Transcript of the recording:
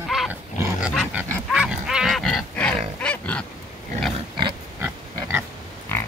(no speech)